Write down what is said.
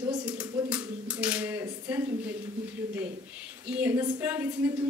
Досвід роботи з центром для літніх людей. І насправді це не тому,